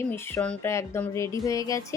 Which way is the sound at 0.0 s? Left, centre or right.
Centre.